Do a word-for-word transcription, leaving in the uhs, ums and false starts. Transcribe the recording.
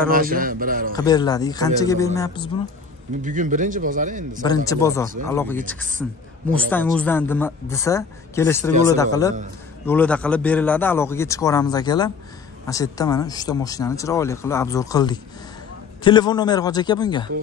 Oyga qilib beriladi. Qanchaga bermayapmiz buni? Bugun birinchi bozor endi. Birinchi bozor, aloqaga chiqishsin. Mustang o'zidan desa, kelishtirib yo'lida qilib, yo'lida qilib beriladi, aloqaga chiqaveramiz akalar. Mana shu yerda mana uchta mashinani chiroyli qilib obzor qildik. Telefon nomeri hoji aka bunga?